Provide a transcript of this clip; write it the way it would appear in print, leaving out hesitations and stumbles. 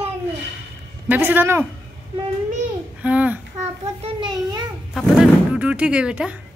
मैं भी सीधा हूँ। मम्मी। हाँ। पापा तो नहीं है। पापा तो ड्यूटी गए बेटा।